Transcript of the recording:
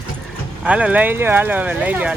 હાલો લઈ લ્યો, હાલો હવે લઈ લ્યો.